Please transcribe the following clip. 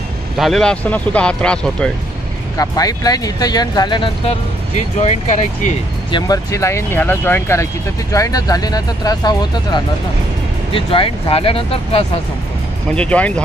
झालेला असताना सुद्धा हा त्रास होतोय. का पाईपलाईन इथं एंड झाल्यानंतर जी जॉईंट करायची आहे, चेंबरची लाईन ह्याला जॉईंट करायची, तर ती जॉईंटच झाली नाही तर त्रास हा होतच राहणार ना. ती जॉईंट झाल्यानंतर त्रास हा संपतो. म्हणजे जॉईंट.